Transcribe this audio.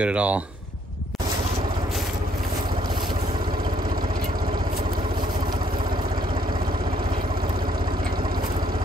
Good at all.